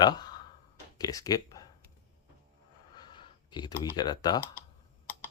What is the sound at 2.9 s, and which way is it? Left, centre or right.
Speech, centre.